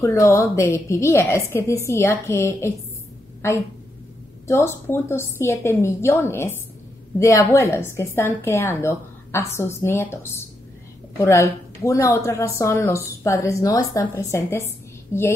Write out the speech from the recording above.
De PBS que decía que hay 2.7 millones de abuelos que están creando a sus nietos. Por alguna otra razón, los padres no están presentes y